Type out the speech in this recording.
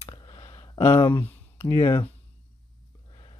Yeah.